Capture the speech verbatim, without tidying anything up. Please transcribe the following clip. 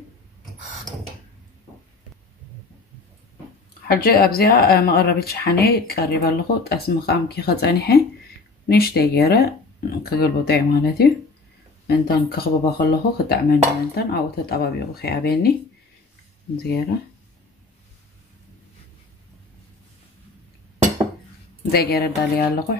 ሕጂ ኣብዚኣ መቐረቢት ሸሓነ ቀሪበ ኣለኹ። ጠስሚ ከዓ ምኪኸ ፀኒሐ ንእሽተይ ገይረ ክግልብጦ እየ ማለት እዩ። ምእንታን ከኽብቦ ከለኹ ክጥዕመኒ፣ ምእንታን ኣብኡ ተጠባቢቑ ከይኣብየኒ እዚ ገይረ እንታይ ገይረ ኣዳልየ ኣለኹ።